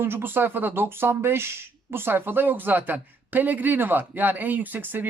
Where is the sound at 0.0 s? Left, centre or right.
Right.